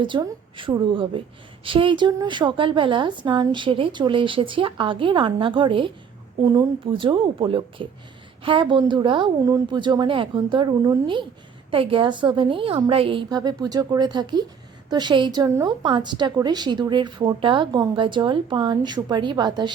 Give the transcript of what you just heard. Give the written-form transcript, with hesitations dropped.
আয়োজন শুরু হবে। সেই জন্য সকালবেলা স্নান সেরে চলে এসেছি আগে রান্নাঘরে উনুন পুজো উপলক্ষে। হ্যাঁ বন্ধুরা, উনুন পুজো মানে এখন তো আর উনুন নেই, তাই গ্যাস ওভেনেই আমরা এইভাবে পুজো করে থাকি। তো সেই জন্য 5টা করে সিঁদুরের ফোঁটা, গঙ্গা জল, পান, সুপারি, বাতাসা।